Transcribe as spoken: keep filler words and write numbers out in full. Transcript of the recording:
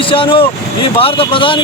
షాను ఈ భారత ప్రధాని.